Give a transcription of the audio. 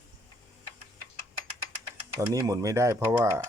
ตอนนี้หมุนไม่ได้เพราะว่า